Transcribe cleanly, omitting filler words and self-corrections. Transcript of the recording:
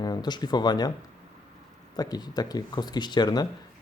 Do szlifowania. Takie kostki ścierne.